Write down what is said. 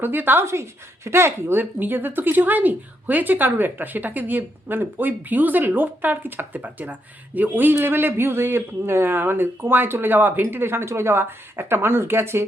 দিয়ে তাও সেটা একই, ওদের নিজেদের তো কিছু হয়নি, হয়েছে কারুর একটা, সেটাকে দিয়ে মানে ওই ভিউজের লোভটা আর কি ছাড়তে পারছে না, যে ওই লেভেলে ভিউজ, মানে কোমায় চলে যাওয়া, ভেন্টিলেশনে চলে যাওয়া, একটা মানুষ গেছে।